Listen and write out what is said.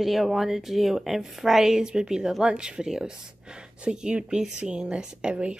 Video I wanted to do, and Fridays would be the lunch videos. So you'd be seeing this every